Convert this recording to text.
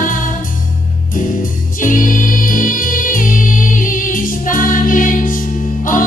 Dziś pamięć o